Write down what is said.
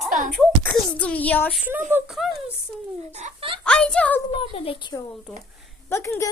Çok kızdım ya. Şuna bakar mısınız? Ayrıca halılar da leke oldu. Bakın.